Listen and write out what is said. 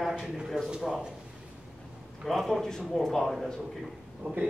Action if there's a problem. But I'll talk to you some more about it, that's okay. Okay.